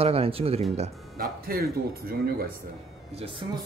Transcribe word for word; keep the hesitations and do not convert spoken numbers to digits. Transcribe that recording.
살아가는 친구들입니다. Knobtail도 두 종류가 있어요. 이제 smooth.